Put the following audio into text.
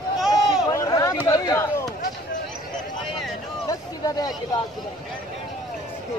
लस्सी दा दे गिलास।